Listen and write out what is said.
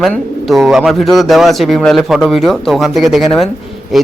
তো আমার ভিডিওতে দেওয়া আছে ভীমরালের ফটো ভিডিও, তো ওখান থেকে দেখে নেবেন। এই।